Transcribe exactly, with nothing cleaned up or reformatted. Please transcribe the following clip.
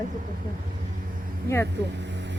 Nie tu.